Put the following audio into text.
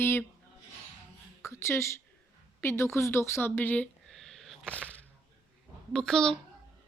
Kaçış 1991'i. Bakalım.